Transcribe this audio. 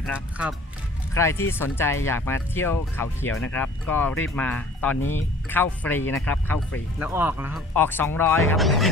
ครับ ครับ ใครที่สนใจอยากมาเที่ยวเขาเขียวนะครับ ก็รีบมาตอนนี้เข้าฟรีนะครับ เข้าฟรี แล้วออกแล้วครับ ออก 200 ครับ